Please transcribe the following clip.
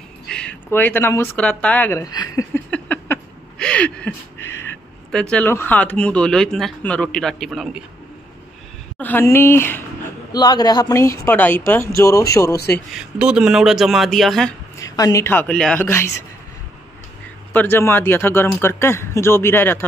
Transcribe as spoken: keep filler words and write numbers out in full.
कोई इतना मुस्कुराता है अगर। तो चलो हाथ मुंह धो लो इतना, मैं रोटी राटी बनाऊंगी। हन्नी लाग रहा है अपनी पढ़ाई पर जोरों शोरों से। दूध मैंने उड़ा जमा दिया है, हन्नी ठाक लिया है गाइस, पर जमा दिया था गर्म करके, जो भी रह रहा था।